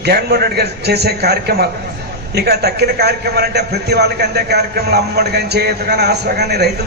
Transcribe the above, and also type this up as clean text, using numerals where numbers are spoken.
జగన్మోహన్ రెడ్డి గారు చేసే కార్యక్రమాలు. ఇక తక్కిన కార్యక్రమాలు అంటే ప్రతి వాళ్ళకి అందే కార్యక్రమాలు, అమ్మఒడి కానీ, చేయూత కానీ, ఆసరా కానీ, రైతులు.